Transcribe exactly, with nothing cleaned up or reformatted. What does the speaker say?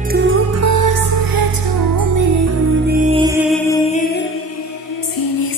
तू पास है जो मेरे सीने।